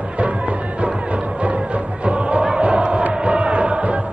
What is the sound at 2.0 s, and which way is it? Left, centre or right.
Chant, right.